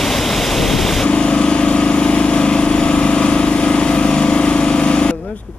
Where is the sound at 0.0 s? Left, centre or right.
Centre.